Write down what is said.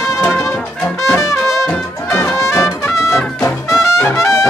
(no speech)